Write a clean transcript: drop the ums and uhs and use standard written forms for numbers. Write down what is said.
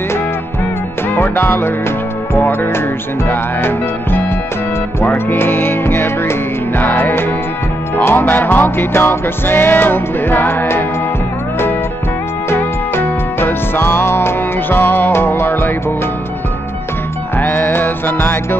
For dollars, quarters, and dimes, working every night on that honky-tonk assembly line. The songs all are labeled as the night goes.